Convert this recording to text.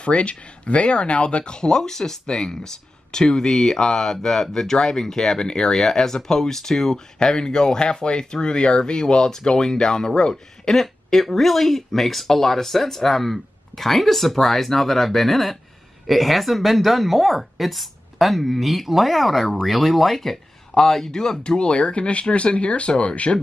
Fridge. They are now the closest things to the driving cabin area, as opposed to having to go halfway through the RV while it's going down the road. And it really makes a lot of sense. I'm kind of surprised now that I've been in it, it hasn't been done more. It's a neat layout. I really like it. You do have dual air conditioners in here, so it should